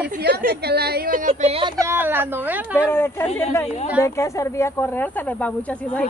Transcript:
De que la iban a pegar ya a la novela. Pero ¿de qué servía correrse? Les va mucho así no.